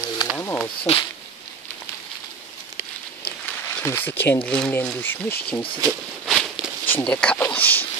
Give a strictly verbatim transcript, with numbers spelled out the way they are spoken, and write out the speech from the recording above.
Ama olsun. Kimisi kendiliğinden düşmüş, kimisi de içinde kalmış.